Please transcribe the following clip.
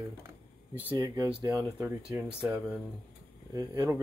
You see it goes down to 32 and 7. It'll